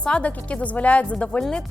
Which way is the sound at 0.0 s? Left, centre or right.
Centre.